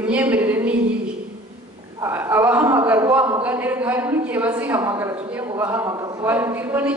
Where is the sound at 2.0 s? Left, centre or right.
Centre.